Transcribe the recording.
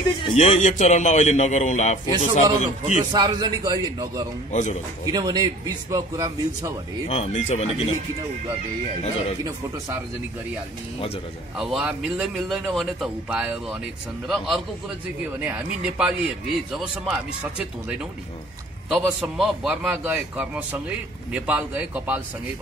यो एक चरणमा अहिले नगरौँला, फोटो सार्वजनिक अहिले नगरौँ। हजुर हजुर। किनभने बीचमा कुरा मिल्छ भने किन उ गर्ने हैन, किन फोटो सार्वजनिक गरिहाल्ने। हजुर हजुर। अब मिल्दै मिल्दैन भने त उपायहरू अनेक छन्। र अर्को कुरा चाहिँ के भने हामी नेपालीहरूले जबसम्म हामी सचेत हुँदैनौँ नि तबसम्म बर्मा गए कर्मसँगै, नेपाल गए कपालसँगै।